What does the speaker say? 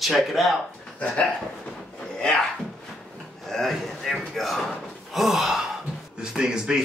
Check it out. Yeah. Oh yeah, there we go. Oh, this thing is beefy.